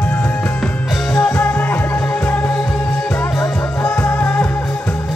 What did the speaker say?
떠나가 흔들려라도 좋아.